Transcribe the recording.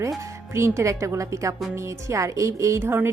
প্রিন্টের একটা গোলাপি কাপড় নিয়েছি। আর এই ধরনের।